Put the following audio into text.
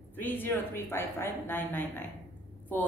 30355999. For